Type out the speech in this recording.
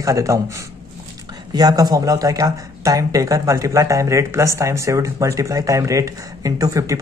दिखा देता हूँ। ये आपका फॉर्मूला होता है क्या, time taken multiply time rate plus time saved multiply time rate into 50।